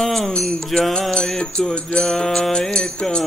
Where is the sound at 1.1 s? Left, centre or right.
Centre.